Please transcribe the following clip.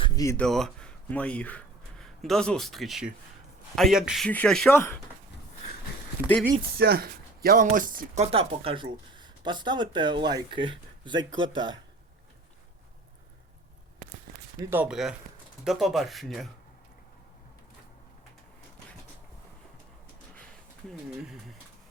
Відео моїх. До зустрічі. А якщо що, дивіться, я вам ось кота покажу. Поставите лайки за кота. Добре, до побачення.